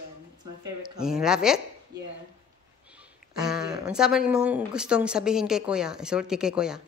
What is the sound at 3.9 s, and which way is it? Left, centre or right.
Speech, centre.